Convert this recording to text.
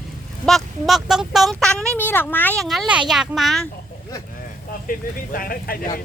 บอกตรงๆ ตังค์ไม่มีหรอกมาอย่างนั้นแหละอยากมา ป้าพินไม่มีตังค์แล้วใครจะมี